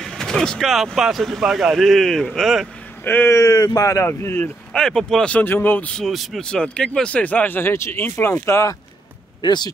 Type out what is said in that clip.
Os carros passam devagarinho, né? Ei, maravilha! Aí, população de Rio Novo do Sul, Espírito Santo, o que vocês acham da gente implantar esse